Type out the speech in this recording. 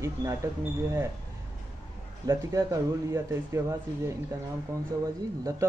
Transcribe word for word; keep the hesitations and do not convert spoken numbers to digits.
एक नाटक में जो है लतिका का रोल लिया था। इसके बाद से जो है इनका नाम कौन सा हुआ जी? लता।